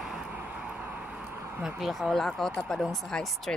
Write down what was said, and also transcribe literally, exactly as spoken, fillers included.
Maglakaw-lakaw ta padong sa High Street.